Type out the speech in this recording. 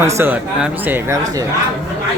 อนเสิร์ตนะพี่เสกนะพี่เสก